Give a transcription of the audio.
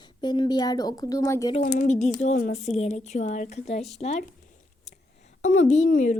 Benim bir yerde okuduğuma göre onun bir dizi olması gerekiyor arkadaşlar. Ama bilmiyorum.